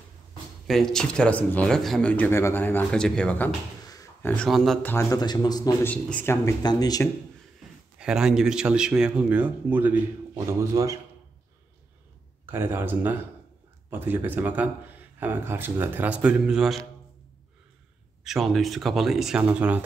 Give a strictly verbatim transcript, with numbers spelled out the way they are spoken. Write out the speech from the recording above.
Ve çift terasımız olacak. Hem ön cepheye bakan hem arka cepheye bakan. Yani şu anda tadilat aşamasında olduğu için iskan beklendiği için herhangi bir çalışma yapılmıyor. Burada bir odamız var. Kare tarzında batı cephesine bakan. Hemen karşımızda teras bölümümüz var. Şu anda üstü kapalı. İskandan sonra